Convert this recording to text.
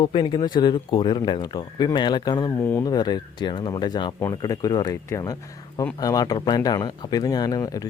അപ്പോൾ എനിക്കിന്ന് ചെറിയൊരു കൊറിയർ ഉണ്ടായിരുന്നു കേട്ടോ. അപ്പോൾ ഈ മേലെ കാണുന്ന 3 വെറൈറ്റിയാണ് നമ്മുടെ ജാപ്പോണിക്കയുടെ ഒക്കെ ഒരു വെറൈറ്റിയാണ്. അപ്പം വാട്ടർ പ്ലാന്റ് ആണ്. അപ്പോൾ ഇത് ഞാൻ ഒരു